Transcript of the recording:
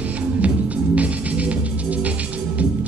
(no speech)